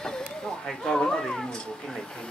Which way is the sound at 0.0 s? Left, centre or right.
Centre.